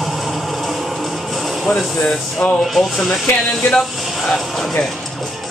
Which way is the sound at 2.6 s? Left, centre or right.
Centre.